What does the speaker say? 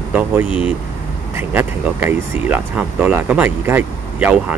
唔多可以停一停個計時啦，差唔多啦。咁啊，而家又行。